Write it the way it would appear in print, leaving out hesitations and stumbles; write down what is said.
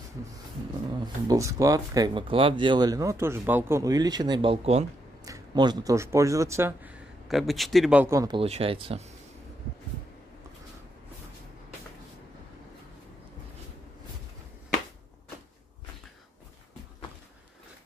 Был склад, как бы клад делали, но тоже балкон, увеличенный балкон. Можно тоже пользоваться. Как бы 4 балкона получается.